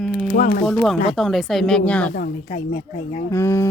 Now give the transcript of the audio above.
พวงมัน บ่ร่วงบ่ต้องได้ใส่แม็กยาก บ่ต้องได้ใส่แม็กใส่หยัง